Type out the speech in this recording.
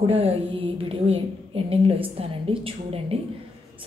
కూడా ఈ వీడియో ఎండింగ్లో ఇస్తానండి, చూడండి.